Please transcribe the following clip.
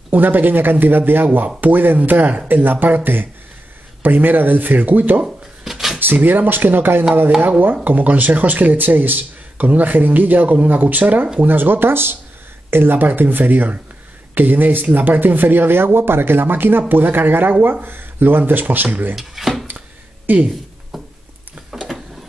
Una pequeña cantidad de agua puede entrar en la parte primera del circuito. Si viéramos que no cae nada de agua, como consejo es que le echéis con una jeringuilla o con una cuchara unas gotas en la parte inferior. Que llenéis la parte inferior de agua para que la máquina pueda cargar agua lo antes posible. Y